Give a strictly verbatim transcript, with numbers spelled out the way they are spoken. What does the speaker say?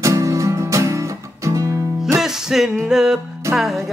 Listen up, I got.